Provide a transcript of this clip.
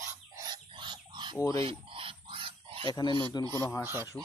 ওর এই এখানে নতুন কোনো হাঁস আসুক।